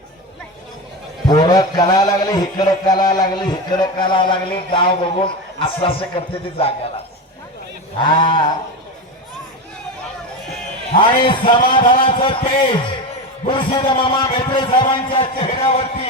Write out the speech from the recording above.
पोरं कला लागले, इकडं कला लागले, इकडं कला लागले, गाव बघून असं असं करते ते जाग्याला. हा. आणि समाधानाचं तेज गुरुशीद मामा मेत्रे साहेबांच्या चेहऱ्यावरती.